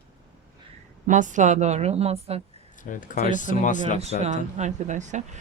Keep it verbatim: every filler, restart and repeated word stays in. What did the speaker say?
Maslak'a doğru. Maslak Evet, karşısı Maslak tarafına gidiyoruz şu an zaten. arkadaşlar.